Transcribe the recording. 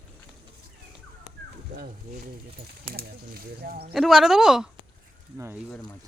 একটু আরো দেবো? না, এইবারে মাটি।